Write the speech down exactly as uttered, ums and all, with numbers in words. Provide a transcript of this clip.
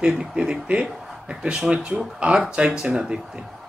দেখতে দেখতে একটা সময় চোখ আর চাইছে না দেখতে।